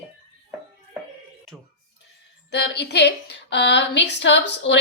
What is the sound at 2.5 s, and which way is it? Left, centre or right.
A woman's voice, left.